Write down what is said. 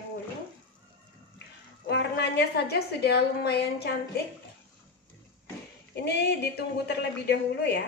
Warnanya saja sudah lumayan cantik. Ini ditunggu terlebih dahulu ya.